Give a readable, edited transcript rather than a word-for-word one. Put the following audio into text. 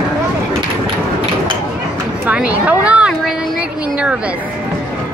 Funny. Hold on, Rhythm, you're making me nervous.